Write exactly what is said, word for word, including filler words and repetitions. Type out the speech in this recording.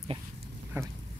Yeah.